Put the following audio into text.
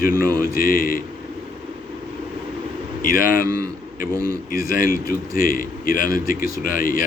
জন্য যে ইরান এবং ইসরায়েল যুদ্ধে ইরানের যে কিছুটা।